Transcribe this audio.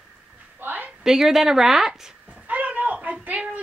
What? Bigger than a rat? I don't know. I barely